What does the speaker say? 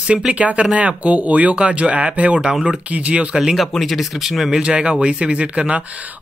Simply क्या करना है आपको, ओयो का जो ऐप है वो डाउनलोड कीजिए, उसका लिंक आपको नीचे डिस्क्रिप्शन में मिल जाएगा, वहीं से विजिट करना।